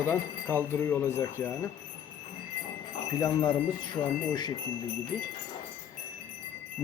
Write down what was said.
Kaldırıyor olacak yani. Planlarımız şu anda o şekilde gibi.